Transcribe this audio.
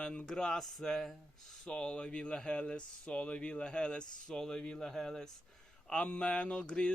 Грасе, соле віле гелес, соле віле гелес, соле віле гелес. Амено.